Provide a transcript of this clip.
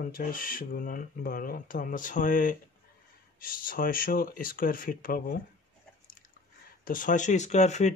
50 গুণন 12, তো আমরা 600 স্কোয়ার ফিট পাবো। তো 600 স্কোয়ার ফিট।